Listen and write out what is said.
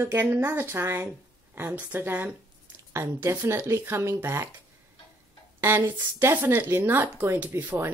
Again another time, Amsterdam. I'm definitely coming back. And it's definitely not going to be for an